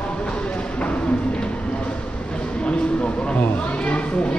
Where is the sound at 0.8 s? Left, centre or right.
Left.